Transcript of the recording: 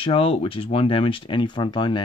Shell, which is 1 damage to any frontline